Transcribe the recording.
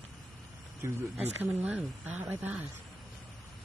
That's coming low, right by us.